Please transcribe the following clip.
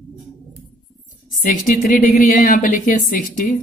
63 degree है, यहाँ पे लिखिए 63।